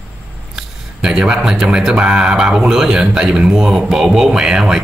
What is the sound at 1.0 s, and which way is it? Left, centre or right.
Speech, centre.